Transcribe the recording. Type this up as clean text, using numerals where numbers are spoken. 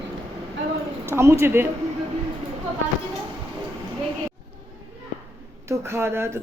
চামচে দে। তো খাওয়া দাওয়া তো।